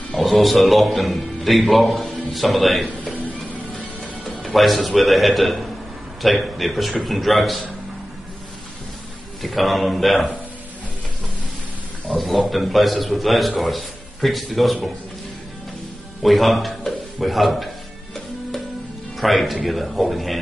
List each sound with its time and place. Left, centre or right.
0.1 s a man's voice: centre
4.6 s a man's voice: centre
9.4 s a man's voice: centre
12.1 s a man's voice: centre
16.2 s speech: centre
19.1 s a man's voice: centre